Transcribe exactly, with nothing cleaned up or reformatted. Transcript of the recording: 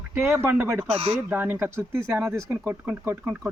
ఒకటే బండ పడిపోద్ది. దాన్ని ఇంకా చుత్తి సేన తీసుకుని కొట్టుకుంటూ కొట్టుకుంటూ.